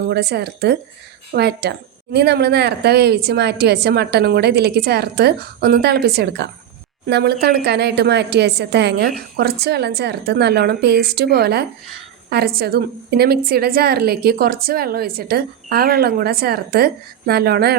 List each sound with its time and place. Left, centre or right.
0.1 s a woman's voice: right